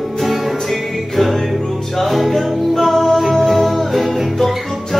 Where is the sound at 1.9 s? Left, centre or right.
Centre.